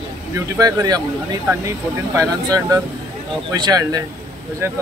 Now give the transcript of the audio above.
Beautify करया म्हणून आनी तांणी 14 फायनान्सा अंडर पयशे हाडले. तशेंच.